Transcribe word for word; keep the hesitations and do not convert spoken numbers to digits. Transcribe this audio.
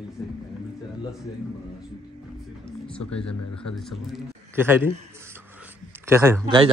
So guys, हामीहरू खाँदैछौँ। के खाइदिए? के खायो गाइज?